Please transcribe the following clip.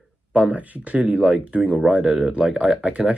But I'm actually clearly like doing all right at it. Like I can